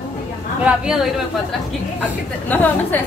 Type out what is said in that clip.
Me da miedo irme para atrás. Aquí no se va a.